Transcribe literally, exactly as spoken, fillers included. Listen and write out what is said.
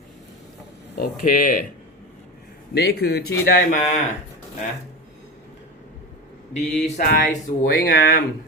โอเค นี่คือที่ได้มานะ ดีไซน์สวยงาม